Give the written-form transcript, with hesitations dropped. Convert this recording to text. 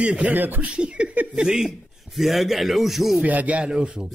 فيها كل شيء. زيد فيها كاع العشوب. فيها كاع العشوب.